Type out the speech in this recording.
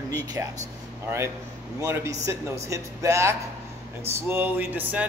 Kneecaps, all right? We want to be sitting those hips back and slowly descending.